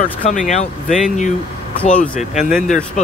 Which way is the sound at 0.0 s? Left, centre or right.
Left.